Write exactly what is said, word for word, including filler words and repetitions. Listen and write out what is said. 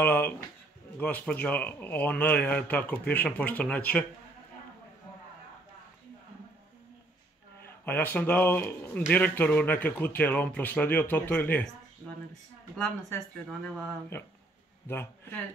Gospođa O N, ja je tako pišem, pošto neće. A ja sam dao direktoru neke kutije, je li on prosledio to, to ili nije? Doneli su. Glavna sestra je donela Da. Pre.